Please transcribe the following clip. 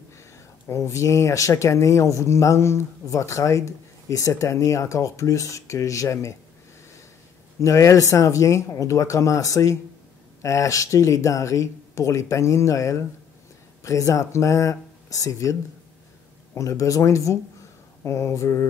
On vient à chaque année, on vous demande votre aide et cette année encore plus que jamais. Noël s'en vient, on doit commencer à acheter les denrées pour les paniers de Noël. Présentement, c'est vide. On a besoin de vous. On veut